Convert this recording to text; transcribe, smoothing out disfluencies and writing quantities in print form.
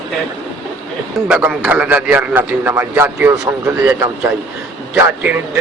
বেগম খালেদা জিয়ার নাতিন জামাই জাতীয় সংসদে যেতাম চাই, জাতির।